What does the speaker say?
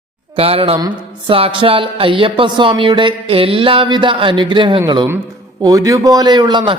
കാരണം സാക്ഷാൽ അയ്യപ്പസ്വാമിയുടെ എല്ലാവിധ അനുഗ്രഹങ്ങളും ഒരുപോലെയുള്ള